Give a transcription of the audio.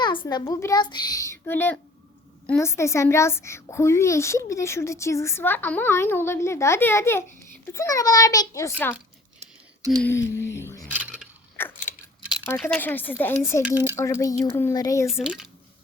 Aslında bu biraz böyle, nasıl desem, biraz koyu yeşil, bir de şurada çizgisi var ama aynı olabilirdi. Hadi hadi. Bütün arabalar bekliyor sıra. Arkadaşlar, siz de en sevdiğin arabayı yorumlara yazın.